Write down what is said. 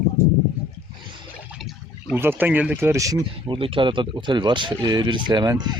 Uzaktan geldikleri için burada iki adet otel var. Birisi hemen